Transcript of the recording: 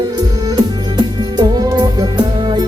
โอ้หยดเอย